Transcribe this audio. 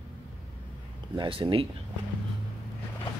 Nice and neat.